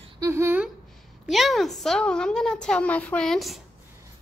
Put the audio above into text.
Yeah, so I'm gonna tell my friends.